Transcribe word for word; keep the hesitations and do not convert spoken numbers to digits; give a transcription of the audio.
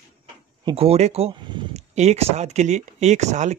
घोड़े को एक साल के लिए एक साल।